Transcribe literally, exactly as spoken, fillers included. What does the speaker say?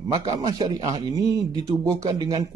Mahkamah Syariah ini ditubuhkan dengan